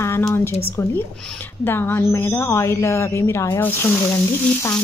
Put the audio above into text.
Pan on చేసుకొని దాని మీద ఆయిల్ అవేమి రాయ అవసరం లేదండి. ఈ ప్యాన్.